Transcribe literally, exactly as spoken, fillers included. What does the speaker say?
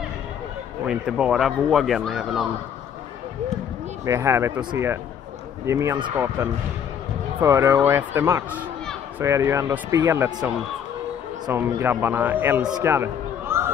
Och inte bara vågen, även om det är härligt att se gemenskapen före och efter match. Så är det ju ändå spelet som, som grabbarna älskar.